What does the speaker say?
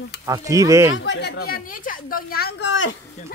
Aquí ve. Don Ñango.